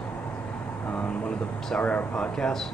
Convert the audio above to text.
On one of the Sour Hour podcasts.